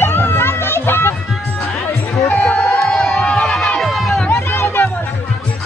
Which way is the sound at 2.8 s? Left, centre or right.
Centre.